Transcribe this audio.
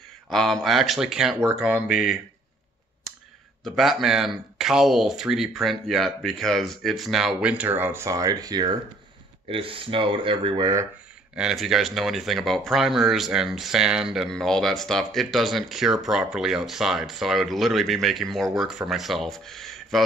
I actually can't work on the Batman cowl 3D print yet because it's now winter outside here. It has snowed everywhere. And if you guys know anything about primers and sand and all that stuff, it doesn't cure properly outside. So I would literally be making more work for myself. If I